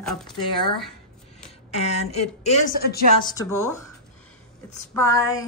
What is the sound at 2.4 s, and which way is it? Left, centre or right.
Speech, left.